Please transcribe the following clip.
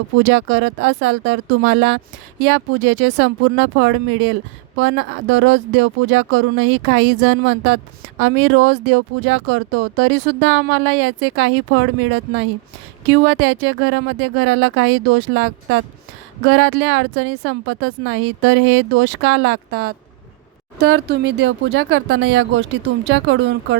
पूजा करत असाल तर तुम्हाला या पूजेचे संपूर्ण फळ मिळेल. पण दररोज देवपूजा करूनही काही जण म्हणतात, आम्ही रोज देवपूजा करतो तरीसुद्धा आम्हाला याचे काही फळ मिळत नाही किंवा त्याच्या घरामध्ये घराला काही दोष लागतात, घरातल्या अडचणी संपतच नाही, तर हे दोष का लागतात? तर तुम्ही देवपूजा करताना या गोष्टी तुमच्याकडून.